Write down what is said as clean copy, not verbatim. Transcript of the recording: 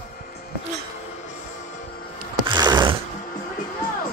Where'd he go?